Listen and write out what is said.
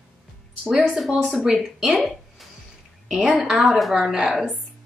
We are supposed to breathe in and out of our nose.